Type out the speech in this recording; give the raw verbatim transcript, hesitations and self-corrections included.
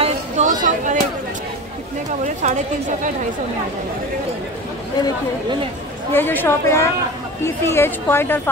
दो सौ, अरे कितने का बोले, साढ़े तीन सौ का ढाई सौ में आ जाएगा। ये देखिए, ये जो शॉप है P C H point और।